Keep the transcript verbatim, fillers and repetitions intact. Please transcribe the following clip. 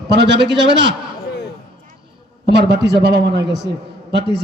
পড়া যাবে কি যাবে না? আমার বাতিজা বাবা মারা গেছে, বাতিজা।